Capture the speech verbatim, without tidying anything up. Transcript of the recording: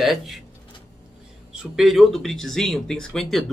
Superior do Britzinho tem cinquenta e dois.